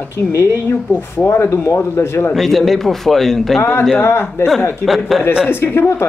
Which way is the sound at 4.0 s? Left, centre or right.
Left.